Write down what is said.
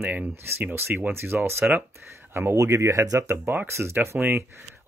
And, you know, see once he's all set up. I will give you a heads up, the box is definitely